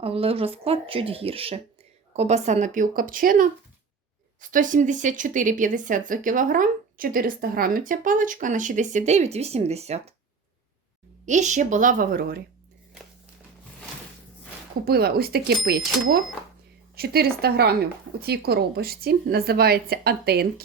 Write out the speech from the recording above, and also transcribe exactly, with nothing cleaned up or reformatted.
Але вже склад чуть гірше. Ковбаса напівкопчена. сто сімдесят чотири п'ятдесят за кілограм, чотириста грамів ця паличка на шістдесят дев'ять вісімдесят. І ще була в Аврорі. Купила ось таке печиво. чотириста грамів у цій коробочці. Називається Атенки.